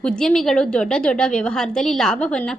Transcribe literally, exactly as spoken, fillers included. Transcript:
ಉದ್ಯಮಿಗಳು ದೊಡ್ಡ ದೊಡ್ಡ ವ್ಯವಹಾರದಲ್ಲಿ ಲಾಭವನ್ನು.